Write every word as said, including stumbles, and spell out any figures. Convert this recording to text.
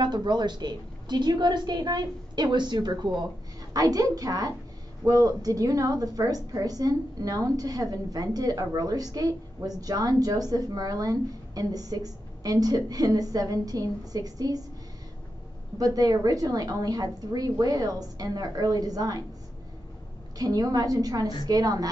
About the roller skate. Did you go to skate night? It was super cool. I did, Kat. Well, did you know the first person known to have invented a roller skate was John Joseph Merlin in the six into in the seventeen sixties? But they originally only had three wheels in their early designs. Can you imagine trying to skate on that?